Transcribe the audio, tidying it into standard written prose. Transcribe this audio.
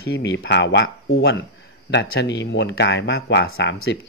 ที่มีภาวะอ้วน ดัชนีมวลกายมากกว่า 30